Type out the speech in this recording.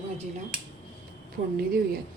भाजीला फोडणी देऊयात.